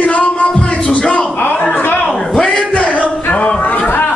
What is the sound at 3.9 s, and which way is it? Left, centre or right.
Chatter, left.